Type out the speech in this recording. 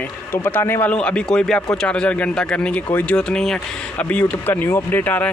तो बताने वाला हूँ, अभी कोई भी आपको 4000 घंटा करने की कोई ज़रूरत नहीं है। अभी यूट्यूब का न्यू अपडेट आ रहा है।